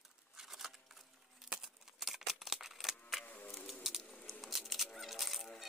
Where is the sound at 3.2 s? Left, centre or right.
Left.